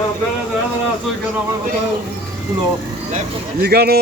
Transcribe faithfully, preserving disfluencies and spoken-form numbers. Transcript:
আপনারা যারা যারা আছো এখানে আমার কথা শুনো। এখানে।